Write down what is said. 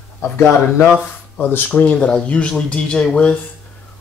I've got enough of the screen that I usually DJ with.